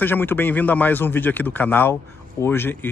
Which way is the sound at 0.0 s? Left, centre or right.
Centre.